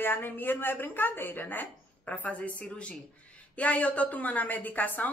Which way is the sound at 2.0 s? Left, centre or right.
Left.